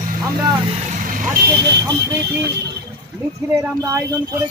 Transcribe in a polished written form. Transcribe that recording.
আমরা আজকে যে সম্প্রীতি মিছিলের আমরা আয়োজন করে।